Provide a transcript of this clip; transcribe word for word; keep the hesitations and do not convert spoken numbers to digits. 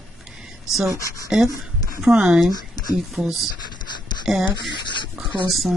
So f prime equals f cosine.